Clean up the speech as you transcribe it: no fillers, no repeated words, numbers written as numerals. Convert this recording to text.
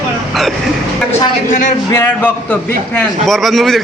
আমি শাকিব খানের বিরাট ভক্ত, বিগ ফ্যান। বরবাদ মুভি।